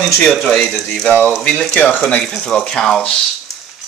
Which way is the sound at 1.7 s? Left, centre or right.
Left.